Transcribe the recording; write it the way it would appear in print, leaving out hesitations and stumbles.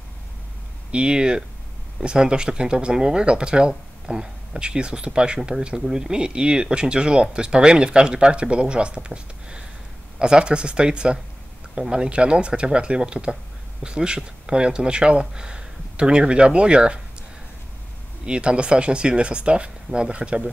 И, несмотря на то, что каким-то образом его выиграл, потерял там очки с уступающими по рейтингу людьми, и очень тяжело. То есть по времени в каждой партии было ужасно просто. А завтра состоится такой маленький анонс, хотя вряд ли его кто-то услышит к моменту начала. Турнир видеоблогеров. И там достаточно сильный состав, надо хотя бы.